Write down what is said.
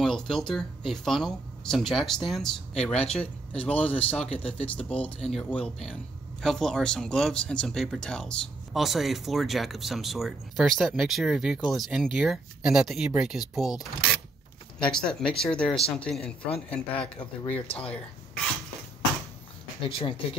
Oil filter, a funnel, some jack stands, a ratchet, as well as a socket that fits the bolt in your oil pan. Helpful are some gloves and some paper towels. Also a floor jack of some sort. First step, make sure your vehicle is in gear and that the eBrake is pulled. Next step, make sure there is something in front and back of the rear tire. Make sure and kick